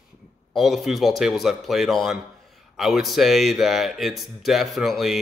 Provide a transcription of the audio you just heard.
All the foosball tables I've played on, I would say that it's definitely